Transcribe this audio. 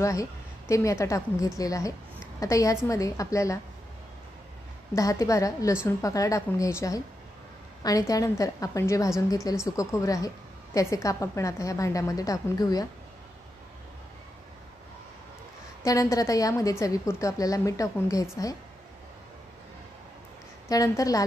आहे ते मी आता टाकून घेतलेलं आहे. आता याचमध्ये आपल्याला 10 ते 12 लसूण पाकळ्या टाकून घ्यायचे आहे आणि त्यानंतर आपण जे भाजून घेतलेलं सुकं खोबरं आहे त्याचे काप आपण आता ह्या भांड्यामध्ये टाकून घेऊया. त्यानंतर आता यामध्ये चवीपुरतं आपल्याला मीठ टाकून घ्यायचं आहे. त्यानंतर लाल